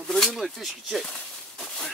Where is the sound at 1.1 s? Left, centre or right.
Centre.